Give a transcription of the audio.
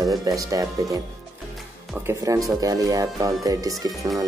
Best app ఇది. Okay friends, ఒకవేళ ఈ యాప్ కావాలంటే డిస్క్రిప్షన్లో.